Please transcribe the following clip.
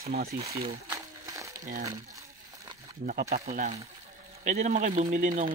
Sa mga sisiw. Ayan. Nakapak lang. Pwede naman kayo bumili nung